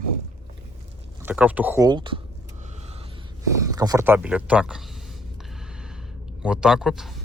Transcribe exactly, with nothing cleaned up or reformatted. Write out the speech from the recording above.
Так, автохолд. Комфортабелі. Так. Вот так от.